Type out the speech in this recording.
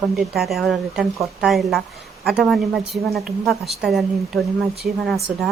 ಕೊಂಡಿದ್ದಾರೆ, ಅವರು ರಿಟರ್ನ್ ಕೊಡ್ತಾ ಇಲ್ಲ, ಅಥವಾ ನಿಮ್ಮ ಜೀವನ ತುಂಬ ಕಷ್ಟದಲ್ಲಿ ಉಂಟು, ನಿಮ್ಮ ಜೀವನ ಸುಧಾರಣೆ.